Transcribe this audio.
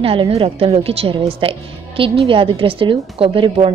రక్తంలోకి చేరవేస్తాయి. Kidney వ్యాధిగ్రస్తులు కొబ్బరి బోండా.